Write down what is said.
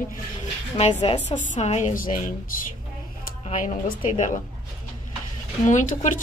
Mas essa saia, gente... Ai, não gostei dela. Muito curtinha.